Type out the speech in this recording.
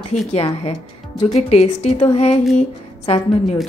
ही क्या है, जो कि टेस्टी तो है ही, साथ में।